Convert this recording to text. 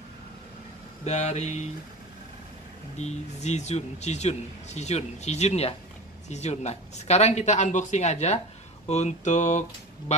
Dari di Zhijun ya, Zhijun. Nah, sekarang kita unboxing aja untuk.